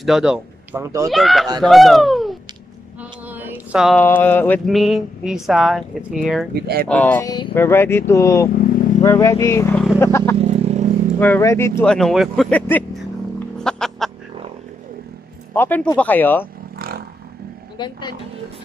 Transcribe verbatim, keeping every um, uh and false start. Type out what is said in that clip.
Dodo. Mang Dodo, baka Dodo. Hi. So, with me, Lisa is here. With every Oh, we're ready to, we're ready. We're ready to, ano, we're ready. Open po ba kayo? Hanggang ten.